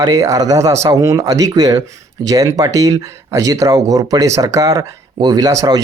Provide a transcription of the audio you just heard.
अर्धा तासाहून अधिक वेळ जयंत पाटील, अजितराव घोरपडे सरकार व विलासराव.